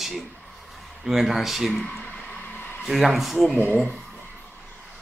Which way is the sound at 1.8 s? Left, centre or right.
Centre.